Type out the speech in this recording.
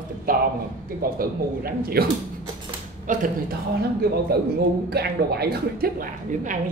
Thịt to mà cái bao tử ngu ráng chịu. Nó thịt mày to lắm, cái bao tử mày ngu cứ ăn đồ bậy thôi, chết lạ thì nó ăn.